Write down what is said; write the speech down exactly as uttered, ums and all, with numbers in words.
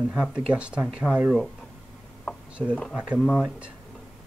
And have the gas tank higher up so that I can might.